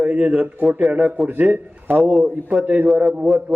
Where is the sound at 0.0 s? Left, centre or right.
Right.